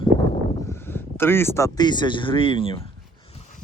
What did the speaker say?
300 тисяч гривнів.